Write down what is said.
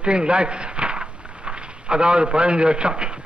15 lakhs, அதாவது 15 லட்சம்.